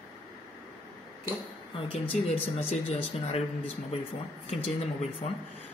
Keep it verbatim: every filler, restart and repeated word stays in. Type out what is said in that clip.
Okay, now you can see there is a message has been arrived in this mobile phone. You can change the mobile phone.